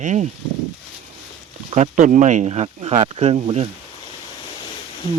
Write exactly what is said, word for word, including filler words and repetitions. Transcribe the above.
กัดต้นไม้หักขาดเครื่องหมดเลย